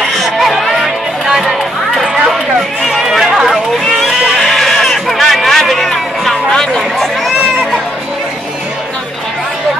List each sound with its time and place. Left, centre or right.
0.0 s music: centre
2.8 s chatter: centre
4.4 s a sound: centre